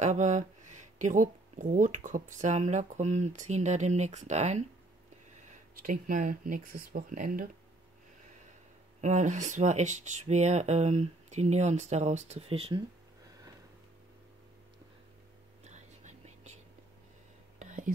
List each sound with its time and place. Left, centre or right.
0.0 s speech: right
9.0 s speech: right
15.7 s whispering: right
17.6 s whispering: right